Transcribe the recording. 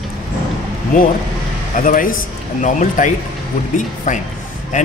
more, otherwise a normal tight would be fine. And